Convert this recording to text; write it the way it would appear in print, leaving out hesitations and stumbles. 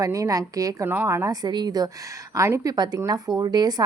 பண்ணி நான் கேட்கணும். ஆனால் சரி, இது அனுப்பி பார்த்திங்கன்னா 4 டேஸ்.